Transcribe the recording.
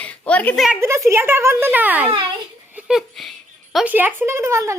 ওর কিন্তু একদিনও সিরিয়ালটা বন্ধ নাই। ও এক সিনেমা কিন্তু বন্ধ।